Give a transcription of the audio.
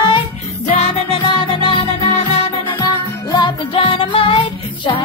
Da na na na na na na na na na na. Life is dynamite.